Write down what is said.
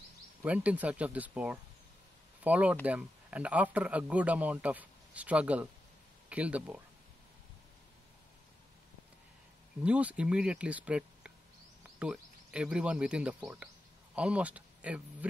Went in search of this boar, followed them, and after a good amount of struggle, killed the boar. News immediately spread to everyone within the fort. Almost every